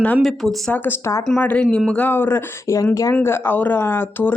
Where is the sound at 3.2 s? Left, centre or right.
Left.